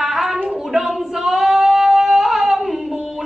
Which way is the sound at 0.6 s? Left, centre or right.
Centre.